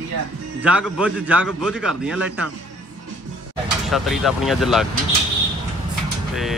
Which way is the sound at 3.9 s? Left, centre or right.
Centre.